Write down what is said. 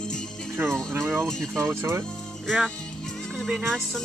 Cool, and are we all looking forward to it? Yeah, it's going to be a nice